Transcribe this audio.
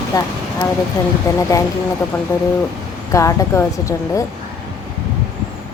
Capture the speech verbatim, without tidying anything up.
അവർ ഫ്രണ്ടിൽ തന്നെ thank you എന്നൊക്കെ പറഞ്ഞിട്ടൊരു കാർഡൊക്കെ വെച്ചിട്ടുണ്ട്.